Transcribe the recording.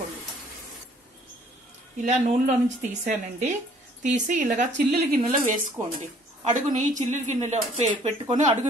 ఇలా నూనెలో నుంచి తీసానండి. తీసి ఇలాగా చిల్లుల గిన్నెలో వేసుకోండి. అడుగుని చిల్లుల గిన్నెలో పెట్టుకొని అడుగు.